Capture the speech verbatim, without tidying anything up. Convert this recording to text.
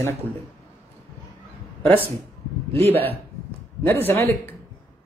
هناك كلنا. رسمي. ليه بقى؟ نادي الزمالك.